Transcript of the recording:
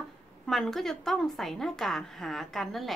มันก็จะต้องใส่หน้ากากหากันนั่นแหละ